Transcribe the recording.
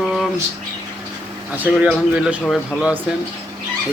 আশা করি আলহামদুলিল্লাহ সবাই ভালো আছেন।